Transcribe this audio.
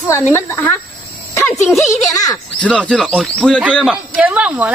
啊！你们啊，看警惕一点啊！知道知道，哦，不要这样吧。冤枉我了。